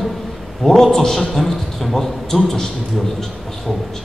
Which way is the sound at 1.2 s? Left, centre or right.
Centre.